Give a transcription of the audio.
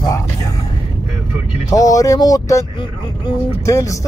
Tar emot den tills.